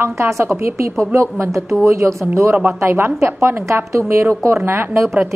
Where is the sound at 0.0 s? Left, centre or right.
Right.